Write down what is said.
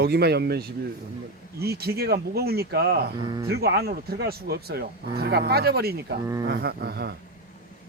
여기만 엽면 시비를. 이 기계가 무거우니까 들고 안으로 들어갈 수가 없어요. 들어가 빠져버리니까. 아하, 아하.